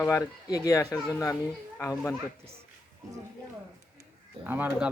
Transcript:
সবার এগিয়ে আসার জন্য আমি আহ্বান করতেছি। আমার।